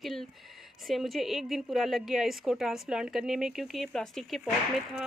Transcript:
से मुझे एक दिन पूरा लग गया इसको ट्रांसप्लांट करने में, क्योंकि ये प्लास्टिक के पॉट में था।